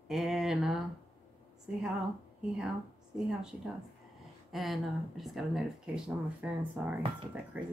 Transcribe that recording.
And see how she does. And I just got a notification on my phone. Sorry, it's with that crazy.